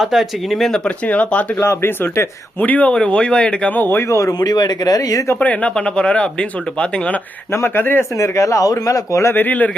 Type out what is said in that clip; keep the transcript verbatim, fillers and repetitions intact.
பார்த்தாச்சு, இனிமே இந்த பிரச்சனையெல்லாம் பார்த்துக்கலாம் அப்படின்னு சொல்லிட்டு முடிவை ஒரு ஓய்வா எடுக்காம ஓய்வை ஒரு முடிவா எடுக்கிறாரு. இதுக்கப்புறம் என்ன பண்ண போறாரு அப்படின்னு சொல்லிட்டு பாத்தீங்கன்னா, நம்ம கதிரேசன் இருக்காருல, அவர் மேல கொலை வெறியில இருக்காரு.